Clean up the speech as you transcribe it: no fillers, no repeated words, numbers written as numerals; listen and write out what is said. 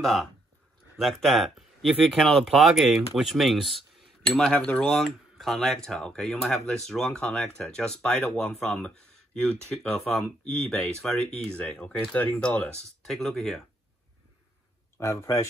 Like that. If you cannot plug in, which means you might have the wrong connector, okay? You might have this wrong connector. Just buy the one from YouTube, from eBay. It's very easy, okay? $13. Take a look here. I have pressure.